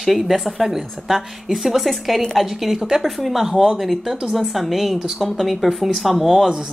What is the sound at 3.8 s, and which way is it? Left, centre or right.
A woman's voice, centre.